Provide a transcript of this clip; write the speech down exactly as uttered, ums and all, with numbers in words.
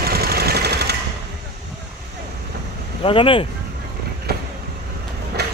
Dragane!